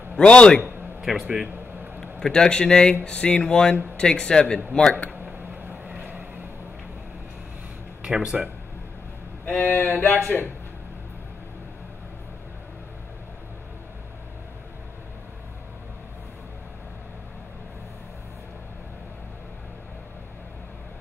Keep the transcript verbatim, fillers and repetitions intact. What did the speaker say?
Rolling. Camera speed. Production A, scene one, take seven. Mark. Camera set. And action.